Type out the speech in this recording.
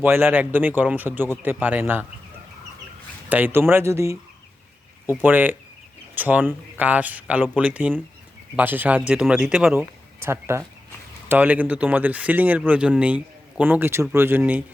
Broiler একদমই গরম সহ্য করতে পারে না। তাই তোমরা যদি উপরে ছন, কাশ, কালো পলিথিন, বাঁশের সাহায্যে তোমরা দিতে পারো ছাদটা, তাহলে কিন্তু তোমাদের সিলিংয়ের প্রয়োজন নেই, কোনো কিছুর প্রয়োজন নেই।